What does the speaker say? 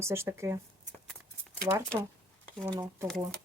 Все ж таки варто воно того.